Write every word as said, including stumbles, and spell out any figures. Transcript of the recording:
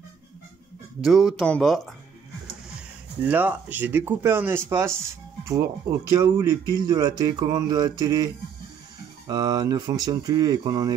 De haut en bas. Là, j'ai découpé un espace pour au cas où les piles de la télécommande de la télé euh, ne fonctionnent plus et qu'on n'en ait